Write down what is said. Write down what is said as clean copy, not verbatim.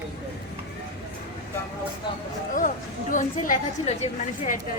ও ড্রোনসে লেখা ছিল যে মানুষের।